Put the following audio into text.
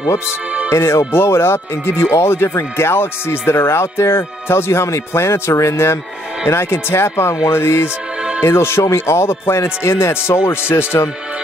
Whoops. And it'll blow it up and give you all the different galaxies that are out there. Tells you how many planets are in them. And I can tap on one of these and it'll show me all the planets in that solar system.